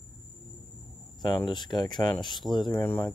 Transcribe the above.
Found this guy trying to slither in my